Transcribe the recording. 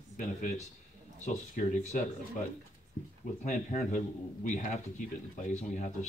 Benefits, Social Security, et cetera. But with Planned Parenthood, we have to keep it in place and we have to